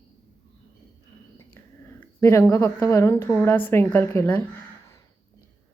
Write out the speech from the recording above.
मी रंग फक्त वरून थोडा स्प्रिंकल केला आहे.